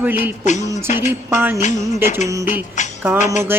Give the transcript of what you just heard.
പുഞ്ചിരിപ്പാൽ നിന്റെ ചുണ്ടിൽ കാമുക.